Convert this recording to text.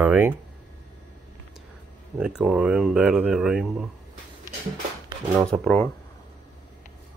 Ahí como ven, verde, rainbow. Vamos a probar.